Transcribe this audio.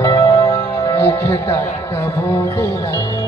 মুখে টাটকা বোঁদেরা।